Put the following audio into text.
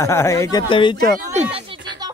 Es que este bicho.